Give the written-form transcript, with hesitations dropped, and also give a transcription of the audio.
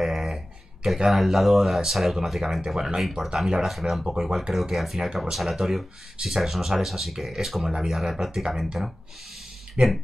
Que el que gana el dado sale automáticamente. Bueno, no importa, a mí la verdad es que me da un poco igual, creo que al fin y al cabo es aleatorio, si sales o no sales, así que es como en la vida real prácticamente, ¿no? Bien.